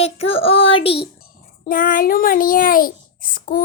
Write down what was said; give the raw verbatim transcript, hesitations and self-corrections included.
ഓടി. നാലു മണിയായി. സ്കൂൾ.